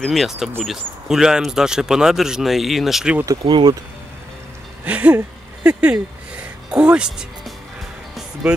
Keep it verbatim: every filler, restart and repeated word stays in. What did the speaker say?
Место будет. Гуляем с Дашей по набережной и нашли вот такую вот кость.